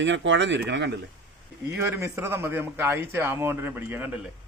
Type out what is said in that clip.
ഇങ്ങനെ കുഴഞ്ഞിരിക്കണം, കണ്ടില്ലേ? ഈ ഒരു മിശ്രിതം മതി നമുക്ക് ആയിച്ച ആമവണ്ടിനെ പിടിക്കാൻ, കണ്ടില്ലേ?